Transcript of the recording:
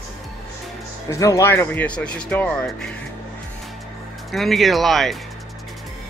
There's no light over here, so it's just dark. Let me get a light.